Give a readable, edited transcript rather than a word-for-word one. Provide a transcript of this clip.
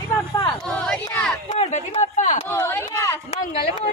Bappa Ganpati Bappa Mangal.